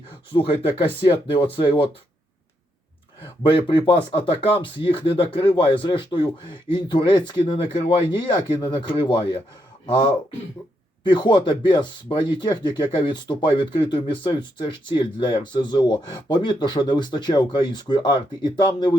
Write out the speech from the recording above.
Слухайте, касетний оцей от боєприпас Атакамс їх не накриває. Зрештою, і турецький не накриває, ніякий не накриває. А піхота без бронетехніки, яка відступає відкритою місцевістю, це ж ціль для РСЗО. Помітно, що не вистачає української арти, і там не